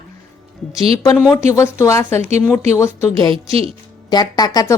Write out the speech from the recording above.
जी पण मोठी वस्तू असेल ती मोठी वस्तू घ्यायची, त्यात टाकायचं.